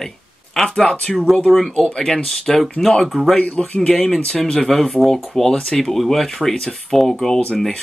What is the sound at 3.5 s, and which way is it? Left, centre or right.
Speech, left.